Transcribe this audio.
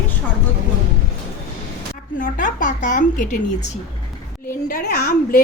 শরবত করব। 8-9টা পাকা আম কেটে নিয়েছি। ব্লেন্ডারে আম।